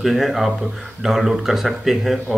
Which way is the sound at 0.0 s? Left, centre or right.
Centre.